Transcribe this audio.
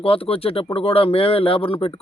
కోతకు వచ్చేటప్పుడు కూడా మేమే లేబర్ను పెట్టుకు.